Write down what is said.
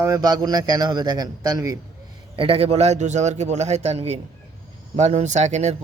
বাগুন্না কেন হবে দেখেন, তানবিন, এটাকে বলা হয় দু জবরকে বলা হয় তানবিন বা নুন সাকিনের।